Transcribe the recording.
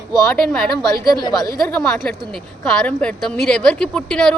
Warden madam వల్గర్గా మాట్లాడుతుంది. కారం పెడతాం, మీరు ఎవరికి పుట్టినారు?